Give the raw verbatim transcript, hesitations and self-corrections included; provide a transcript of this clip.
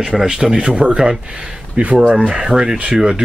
I still need to work on before I'm ready to uh, do.